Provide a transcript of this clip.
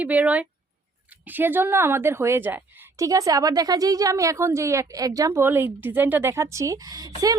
বেরোয়, সেজন্য আমাদের হয়ে যায়, ঠিক আছে। আবার দেখা যায় যে আমি এখন যে এক্সাম্পল এই ডিজাইনটা দেখাচ্ছি, সেম।